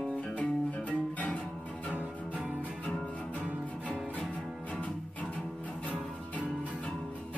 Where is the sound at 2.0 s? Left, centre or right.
Right.